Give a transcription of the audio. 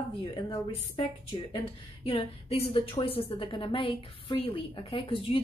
you and they'll respect you. And, you know, these are the choices that they're going to make freely, okay? Because you